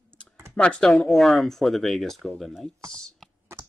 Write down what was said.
Mark Stone Aurum for the Vegas Golden Knights.